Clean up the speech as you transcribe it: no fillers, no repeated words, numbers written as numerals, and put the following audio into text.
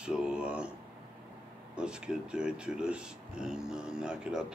So let's get right to this and knock it out.